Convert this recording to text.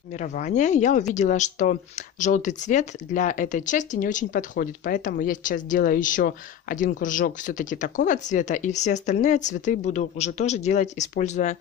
Формирование. Я увидела, что желтый цвет для этой части не очень подходит, поэтому я сейчас делаю еще один кружок все-таки такого цвета, и все остальные цветы буду уже тоже делать, используя